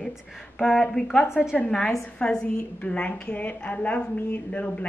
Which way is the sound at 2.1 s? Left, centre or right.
Centre.